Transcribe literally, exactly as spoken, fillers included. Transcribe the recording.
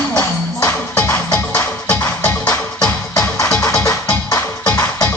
(no speech)